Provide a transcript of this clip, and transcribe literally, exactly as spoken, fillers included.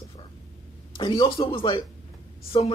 Of her. And he also was like someone.